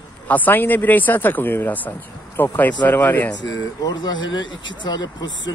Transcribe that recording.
Hasan yine bireysel takılıyor biraz sanki. Top kayıpları var evet, yani. Orada hele iki tane pozisyon.